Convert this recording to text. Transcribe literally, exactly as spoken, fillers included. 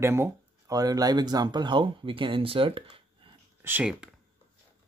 Demo or a live example how we can insert shape.